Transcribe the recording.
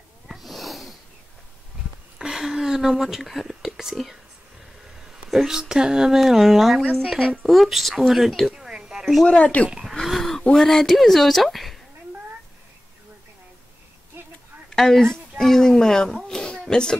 And I'm watching Hart of Dixie. First time in a long time. Oops, what I do? What I do? What I do, Zozo? I was using my Mr.